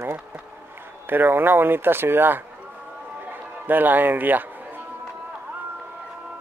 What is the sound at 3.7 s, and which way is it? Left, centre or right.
Speech, right.